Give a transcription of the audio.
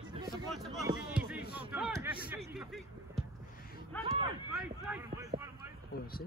Oh, is it?